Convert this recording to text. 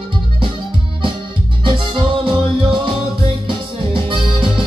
Que solo yo te quise.